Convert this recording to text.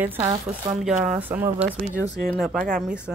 Time for some of y'all. Some of us, we just getting up. I got me some.